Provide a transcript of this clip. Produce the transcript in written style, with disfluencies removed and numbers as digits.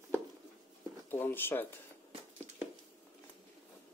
Планшет.